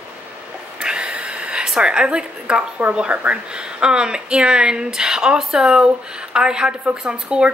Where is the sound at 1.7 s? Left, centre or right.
Centre.